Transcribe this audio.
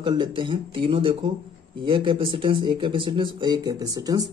कर लेते हैं तीनों। देखो ये कैपेसिटेंस, ए कैपेसिटेंस और ए कैपेसिटेंस।